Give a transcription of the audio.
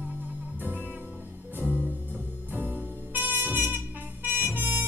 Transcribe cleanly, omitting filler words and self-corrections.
(no speech)